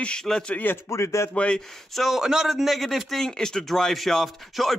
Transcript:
Let's put it that way. So another negative thing is the drive shaft. So a